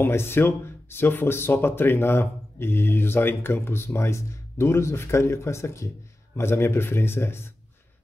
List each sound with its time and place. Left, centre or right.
0.0 s speech: left